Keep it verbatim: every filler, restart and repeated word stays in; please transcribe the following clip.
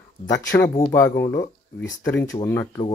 దక్షిణ భూభాగంలో విస్తరించి ఉన్నట్లు.